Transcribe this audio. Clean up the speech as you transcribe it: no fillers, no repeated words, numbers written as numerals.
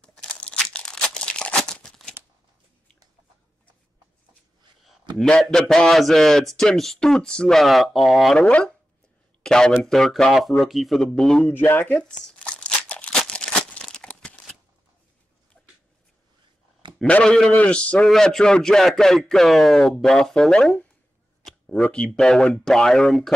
Net deposits, Tim Stutzle, Ottawa. Calvin Thurkauf, rookie for the Blue Jackets. Metal Universe Retro Jack Eichel, Buffalo. Rookie Bowen Byram,